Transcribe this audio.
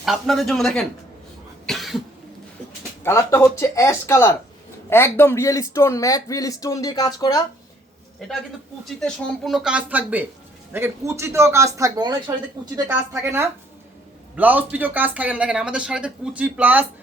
আপনাদের জন্য। দেখেন, কালারটা হচ্ছে অ্যাশ কালার, একদম real stone, matte real stone দিয়ে কাজ করা। এটা কিন্তু কুচিতে সম্পূর্ণ কাজ থাকবে। দেখেন, কুচিতেও কাজ থাকবে। অনেক শাড়িতে কুচিতে কাজ থাকে না, ব্লাউজ পিসেও কাজ থাকে না। দেখেন, আমাদের শাড়িতে কুচি প্লাস।